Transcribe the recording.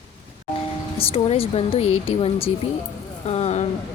Storage ಬಂದು 81 GB.